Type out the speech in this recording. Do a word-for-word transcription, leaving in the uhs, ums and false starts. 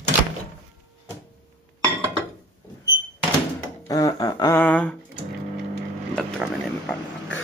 A, a, a. Daktar menemme pannak.